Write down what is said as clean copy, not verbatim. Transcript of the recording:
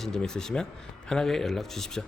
점 있으시면 편하게 연락 주십시오.